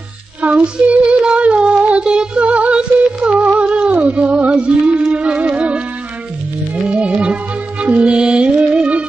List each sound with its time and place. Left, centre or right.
0.4 s music: right